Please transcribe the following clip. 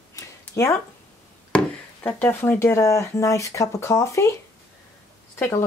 Yep, that definitely did a nice cup of coffee. Let's take a look.